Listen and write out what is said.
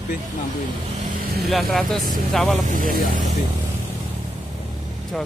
Lebih mampu ini. 900 insya Allah lebih ya. Iya, lebih.